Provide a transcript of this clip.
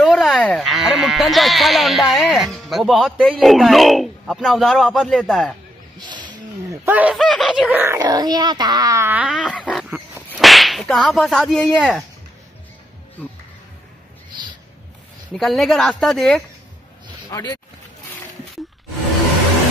रो रहा है। अरे मुट्टन तो अच्छा लौंडा है, वो बहुत तेज लेता है, अपना उधार वापस लेता है। पैसे का जुगाड़ हो गया था। कहाँ फंसा दिए ये? निकलने का रास्ता देख।